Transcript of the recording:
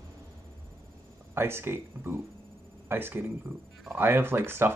Ice skate boot. Ice skating boot. I have like stuff.